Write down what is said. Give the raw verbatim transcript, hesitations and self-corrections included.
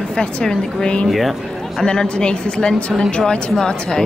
Feta in the green. Yeah. And then underneath is lentil and dry tomato.